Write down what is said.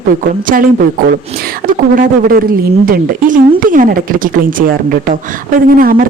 പോയിക്കോളും, ചളിയും പോയിക്കോളും. അത് കൂടാതെ ഇവിടെ ഒരു ലിൻഡ് ഉണ്ട്. ഈ ലിൻഡ് ഞാൻ ഇടയ്ക്കിടയ്ക്ക് ക്ലീൻ ചെയ്യാറുണ്ട് കേട്ടോ. അപ്പോൾ ഇതിങ്ങനെ അമർത്തി